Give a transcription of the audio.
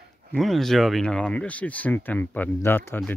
Bună ziua, bine v-am găsit! Suntem pe data de